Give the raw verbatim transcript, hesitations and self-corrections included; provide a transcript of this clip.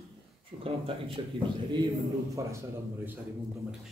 شكرا قائد شكيب الزهري، مندوب فرع سلام مريسة لمنظمة.